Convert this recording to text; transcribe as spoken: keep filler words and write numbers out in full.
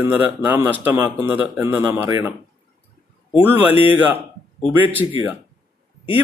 നാം നഷ്ടമാക്കുന്നത് എന്ന് നാം അറിയണം. ഉൾവലിയുക, ഉപേക്ഷിക്കുക. ഈ.